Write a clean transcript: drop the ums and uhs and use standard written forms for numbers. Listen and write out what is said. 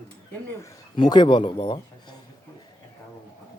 মুখে বলো বাবা।